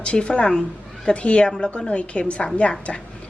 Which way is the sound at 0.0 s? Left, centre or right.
Left.